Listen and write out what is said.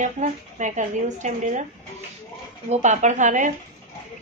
अपना, मैं कर रही हूँ उस टाइम डिनर। वो पापड़ खा रहे हैं।